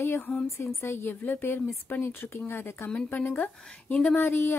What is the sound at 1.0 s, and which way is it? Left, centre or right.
Speech, left.